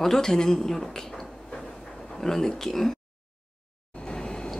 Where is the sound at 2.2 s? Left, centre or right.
Centre.